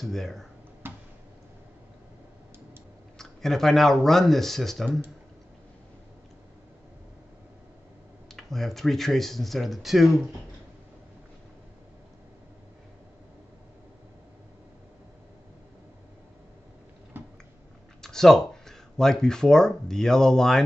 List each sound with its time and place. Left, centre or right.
0.0 s speech: centre
0.8 s a sound: right
3.2 s speech: centre
8.4 s speech: centre
17.1 s a sound: right
18.0 s speech: centre